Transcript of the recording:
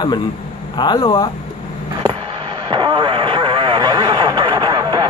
Aloha.